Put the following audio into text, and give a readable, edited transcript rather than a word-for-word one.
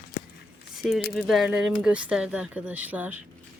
Sivri biberlerim gösterdi arkadaşlar.